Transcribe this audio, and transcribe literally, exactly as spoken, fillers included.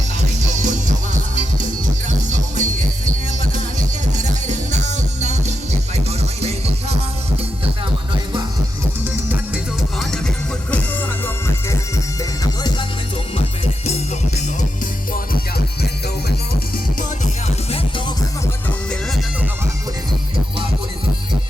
ตายก็คนเข้ามา รักเขาไม่แย่แสปัญหานี้แก้ได้หรือน้ำตาที่ไปก็น้อยในคุณค่าแต่ตาว่าน้อยกว่า กันไปสู่ขอจะเพียงคุณครูลวงมันแก่แต่น้ำเอ้ยกันไม่สมมันแม่ในภูเขาแต่สองบ่ต้องยานแฟนเก่าแฟนมองบ่ต้องยานแฟนเก่าแฟนมองบ่ต้องเป็นแล้วจะต้องว่ากูได้สมแล้วว่ากูได้สมแล้ว